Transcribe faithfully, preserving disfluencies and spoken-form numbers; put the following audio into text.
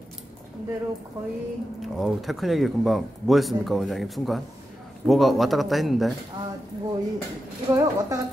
반대로 거의. 어우, 테크닉이 금방 뭐 했습니까, 원장님? 순간? 뭐가 왔다 갔다 했는데? 아, 뭐 이, 이거요? 왔다 갔다.